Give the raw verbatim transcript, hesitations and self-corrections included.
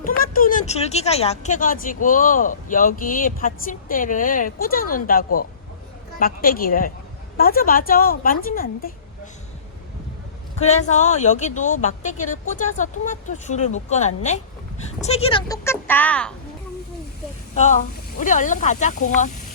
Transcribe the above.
토마토는 줄기가 약해가지고 여기 받침대를 꽂아놓는다고. 막대기를. 맞아, 맞아. 만지면 안 돼. 그래서 여기도 막대기를 꽂아서 토마토 줄을 묶어놨네. 책이랑 똑같다. 어, 우리 얼른 가자, 공원.